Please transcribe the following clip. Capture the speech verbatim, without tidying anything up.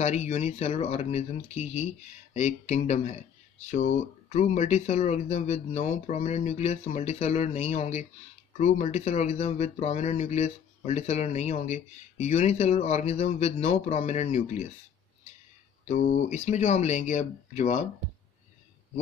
सारी unicellular organisms की ही एक किंगडम है। So true multicellular organism with no prominent nucleus, multicellular नहीं होंगे। True multicellular organism with prominent nucleus, multicellular नहीं होंगे। Unicellular organism with no prominent nucleus, तो इसमें जो हम लेंगे अब जवाब।